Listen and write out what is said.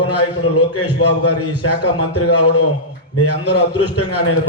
నాయకుడు లోకేష్ బాబు గారు ఈ శాఖ మంత్రి కావడం మీ అందరూ అదృష్టంగా నేను.